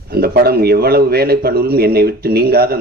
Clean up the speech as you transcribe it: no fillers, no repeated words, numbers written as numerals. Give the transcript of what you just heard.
அந்த படம் எவ்வளவு வேலை பளுவிலும் என்னை விட்டு நீங்காத.